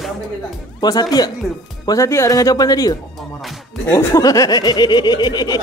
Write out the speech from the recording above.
Puas hati tak? Puas hati tak dengan jawapan tadi ke? Marah. Oh.